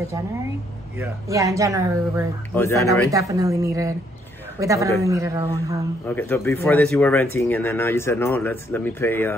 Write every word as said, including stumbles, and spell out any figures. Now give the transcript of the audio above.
January? Yeah. Yeah, in January we were. We said that Oh, January? we definitely needed. We definitely Okay. needed our own home. Okay, so before Yeah. this you were renting, and then now you said no. Let's let me pay. Uh,